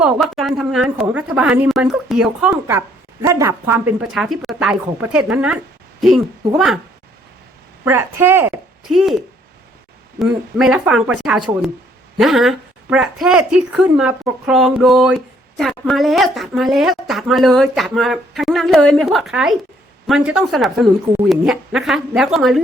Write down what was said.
บอกว่าการทำงานของรัฐบาลนี่มันก็เกี่ยวข้องกับระดับความเป็นประชาธิปไตยของประเทศนั้นๆ จริงถูกป่ะ ประเทศที่ ไม่รับฟังประชาชนนะฮะประเทศที่ขึ้นมาปกครองโดยจัดมาแล้วจัดมาแล้วจัดมาเลยจัดมาทั้งนั้นเลยไม่ว่าใคร มันจะต้องสนับสนุนกูอย่างเงี้ยนะคะ แล้วก็มาเลือก